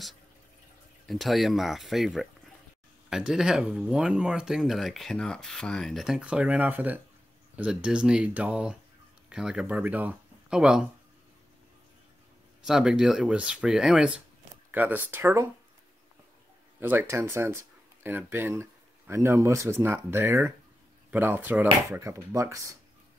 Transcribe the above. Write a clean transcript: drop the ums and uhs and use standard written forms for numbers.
And tell you my favorite. I did have one more thing that I cannot find. I think Chloe ran off with it. It was a Disney doll, kind of like a Barbie doll. Oh well. It's not a big deal. It was free. Anyways, got this turtle. It was like 10 cents in a bin. I know most of it's not there, but I'll throw it up for a couple bucks.